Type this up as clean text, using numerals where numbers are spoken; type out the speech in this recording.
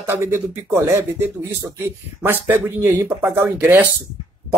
Tá vendendo picolé, vendendo isso aqui, mas pega o dinheirinho para pagar o ingresso.